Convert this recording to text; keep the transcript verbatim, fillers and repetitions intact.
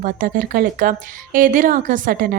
வர்த்தகர்களுக்கு எதிராக சட்ட.